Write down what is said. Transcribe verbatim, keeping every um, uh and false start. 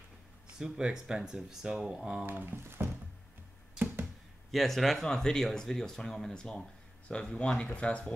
Super expensive. So, um, yeah, so that's my video. This video is twenty-one minutes long. So if you want, you can fast forward.